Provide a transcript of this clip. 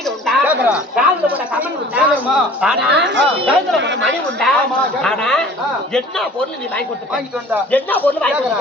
உண்டா? கேக்குறா. காதுல போட கம்மல் உண்டா? கேக்குறமா. ஆனா கழுத்துல போட மணி உண்டா? ஆமா, கேக்குறேன். ஆனா என்ன பொருள் நீ வாங்கி கொடுத்த? வாங்கிட்டு வந்தா. என்ன பொருள் வாங்கி கொடுத்த?